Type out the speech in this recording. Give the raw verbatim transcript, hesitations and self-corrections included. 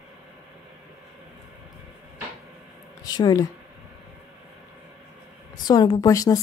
Şöyle. Sonra bu başına